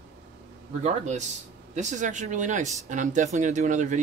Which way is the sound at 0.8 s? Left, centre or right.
Right.